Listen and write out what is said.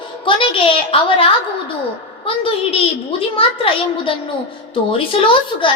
ಕೊನೆಗೆ ಅವರಾಗುವುದು ಒಂದು ಹಿಡಿ ಬೂದಿ ಮಾತ್ರ ಎಂಬುದನ್ನು ತೋರಿಸಲೋಸುಗ.